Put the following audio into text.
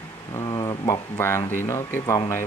Bọc vàng thì nó cái vòng này.